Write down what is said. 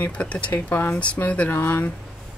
You put the tape on, smooth it on.